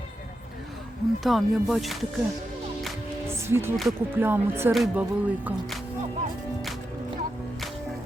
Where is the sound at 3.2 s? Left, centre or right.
Centre.